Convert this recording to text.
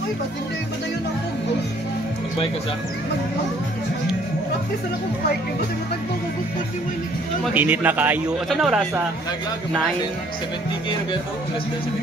Ay, ba't hindi ba tayo ng bugos? Magbike ka sa? Practice na akong bike. Kaya basta matagpo ko gusto di mo inig. Init na kayo. Ito na orasa? Naglag 9. 70K ra to, less than 70.